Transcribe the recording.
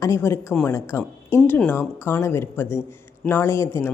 அனைவருக்கும் வணக்கம். இன்று நாம் காணவிருப்பது நாளைய தினம்.